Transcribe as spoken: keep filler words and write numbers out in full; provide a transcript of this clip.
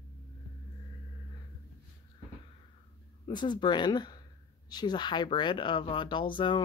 This is Bryn. She's a hybrid of a Doll Zone.